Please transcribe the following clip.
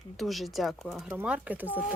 Дуже дякую агромаркету за